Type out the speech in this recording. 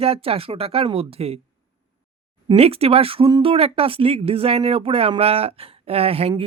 400 টাকার মধ্যে। নেক্সট এবার সুন্দর একটা স্লিক ডিজাইনের ওপরে আমরা হ্যাঙ্গিং।